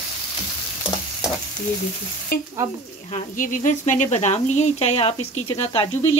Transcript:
ये देखिए अब हाँ, ये वीवर्स मैंने बादाम लिए, चाहे आप इसकी जगह काजू भी ले।